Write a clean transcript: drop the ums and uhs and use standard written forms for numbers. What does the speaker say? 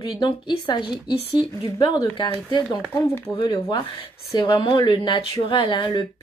Donc il s'agit ici du beurre de karité. Donc comme vous pouvez le voir, c'est vraiment le naturel, hein, le